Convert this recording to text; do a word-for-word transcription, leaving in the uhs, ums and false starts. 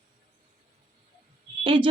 এই।